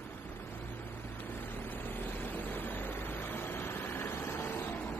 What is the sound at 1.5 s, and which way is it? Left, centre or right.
Vehicle, left.